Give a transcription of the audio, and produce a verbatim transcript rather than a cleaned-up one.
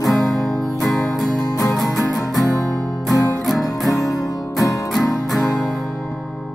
(no speech)